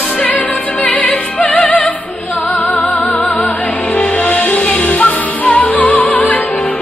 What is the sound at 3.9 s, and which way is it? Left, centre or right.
Music, left.